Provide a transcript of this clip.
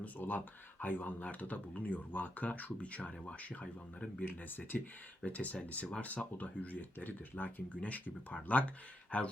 Olan hayvanlarda da bulunuyor. Vaka şu biçare vahşi hayvanların bir lezzeti ve tesellisi varsa o da hürriyetleridir. Lakin güneş gibi parlak her